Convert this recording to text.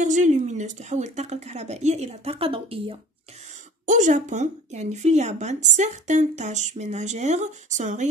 Lumineuse، تحول الطاقة الكهربائية إلى طاقة ضوئية. Au Japon، يعني في اليابان، certaines tâches ménagères sont.